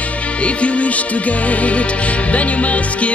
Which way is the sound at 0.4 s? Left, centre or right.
Left.